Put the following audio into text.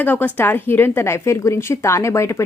ఒక star heroine తన affair గురించి తానే బయట.